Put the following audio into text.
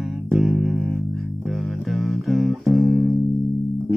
(no speech)